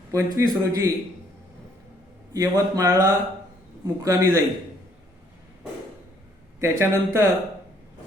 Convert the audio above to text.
25 रोजी यवतमाळला मुक्कामी जाईल. त्याच्यानंतर.